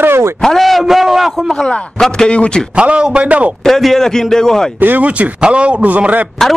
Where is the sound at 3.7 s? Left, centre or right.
Centre.